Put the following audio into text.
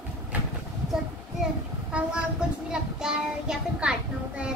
जब हम कुछ भी लगता है या फिर काटना होता है।